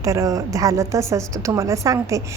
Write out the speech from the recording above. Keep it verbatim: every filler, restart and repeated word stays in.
तर झालं तसंच. तर तुम्हाला सांगते.